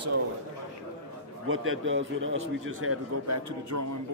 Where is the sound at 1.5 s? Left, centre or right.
Right.